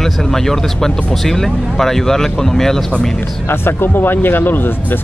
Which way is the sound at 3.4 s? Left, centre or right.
Left.